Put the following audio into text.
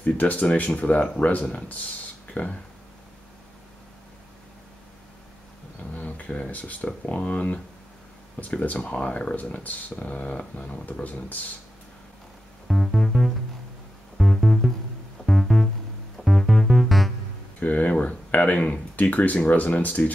The destination for that resonance. Okay. Okay, so step one, let's give that some high resonance. I don't want the resonance. Okay, we're adding decreasing resonance to each